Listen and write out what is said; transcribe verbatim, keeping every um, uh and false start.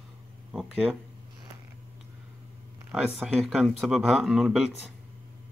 Okay، هاي الصحيح كان بسببها انه ال belt.